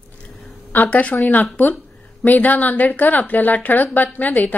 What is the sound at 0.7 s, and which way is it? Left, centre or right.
A woman's voice, left.